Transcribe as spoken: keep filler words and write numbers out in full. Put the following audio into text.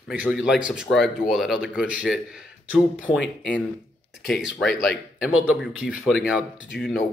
Make sure you like, subscribe, do all that other good shit. Two point in the case, right? Like, M L W keeps putting out, did you know